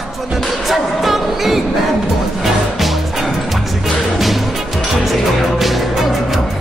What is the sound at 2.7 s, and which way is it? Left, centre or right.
Music, centre.